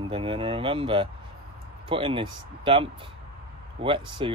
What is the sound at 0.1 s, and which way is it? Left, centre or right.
Speech, centre.